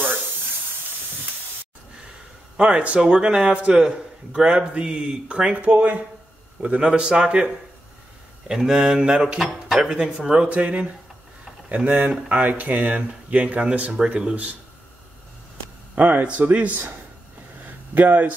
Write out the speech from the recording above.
Alright, so we're gonna have to grab the crank pulley with another socket, and then that'll keep everything from rotating, and then I can yank on this and break it loose. Alright, so these guys